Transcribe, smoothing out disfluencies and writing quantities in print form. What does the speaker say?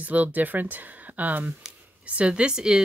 A little different. So this is